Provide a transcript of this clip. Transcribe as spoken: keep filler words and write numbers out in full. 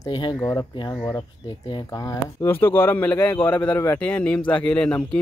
हैं गौरव के यहाँ, गौरव देखते हैं कहाँ है। तो दोस्तों गौरव मिल गए, गौरव इधर बैठे हैं नीम से अकेले नमकीन।